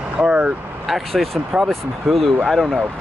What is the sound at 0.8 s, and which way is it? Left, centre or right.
Speech, centre.